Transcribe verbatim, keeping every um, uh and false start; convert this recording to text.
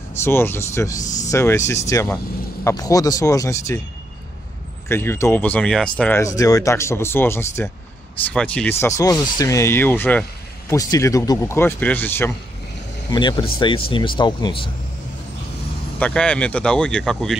Сложности, целая система обхода сложностей. Каким-то образом я стараюсь сделать так, чтобы сложности схватились со сложностями и уже пустили друг другу кровь, прежде чем мне предстоит с ними столкнуться. Такая методология, как у